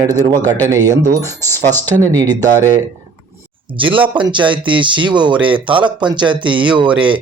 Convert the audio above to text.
ನಡೆದಿರುವ ಘಟನೆ ಎಂದು ಸ್ಪಷ್ಟನೆ ನೀಡಿದ್ದಾರೆ. ಜಿಲ್ಲಾ ಪಂಚಾಯಿತಿ ಸಿಇಒ ಅವರೇ, ತಾಲೂಕ್ ಪಂಚಾಯತಿ ಇಒ ಅವರೇ.